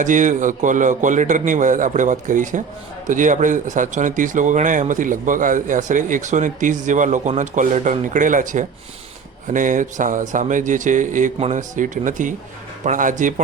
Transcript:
જે કોલ લેટરની આપણે વાત કરી છે, તો જે આપણે 730 લોકો ગણાય એમાંથી લગભગ આશરે 130 જેવા લોકોના જ કોલ લેટર નીકળેલા છે અને સામે જે છે એક પણ સીટ નથી. પણ આ જે પણ.